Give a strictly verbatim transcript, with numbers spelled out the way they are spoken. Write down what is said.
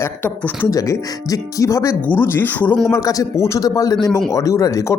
একটা প্রশ্ন জাগে যে কিভাবে গুরুজি সুরঙ্গমার কাছে পৌঁছতে পারলেন এবং অডিওটা রেকর্ড।